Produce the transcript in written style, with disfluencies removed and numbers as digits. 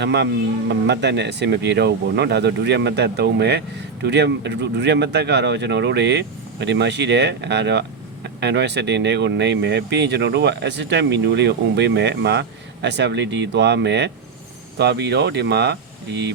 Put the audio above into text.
ထမ method နဲ့အဆင်မပြေတော့ဘူးပေါ့နော်ဒါဆိုဒုတိယ method သုံးမယ်ဒုတိယ method ကတော့ကျွန်တော်တို့တွေဒီမှာရှိတဲ့အဲတော့ Android setting တွေကိုနှိပ်မယ်ပြီးရင်ကျွန်တော်တို့က assistant menu လေးကို on ပေးမယ်အမှာ accessibility သွားမယ်သွားပြီးတော့ဒီမှာဒီ